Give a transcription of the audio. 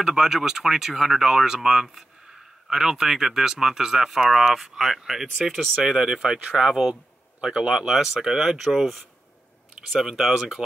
The budget was $2,200 a month. I don't think that this month is that far off. It's safe to say that if I traveled like a lot less, like I drove 7,000